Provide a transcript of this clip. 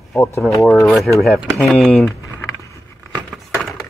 Ultimate Warrior. Right here we have Kane.